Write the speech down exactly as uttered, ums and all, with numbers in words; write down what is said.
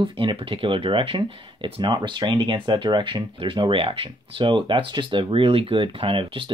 In a particular direction. It's not restrained against that direction. There's no reaction. So that's just a really good kind of just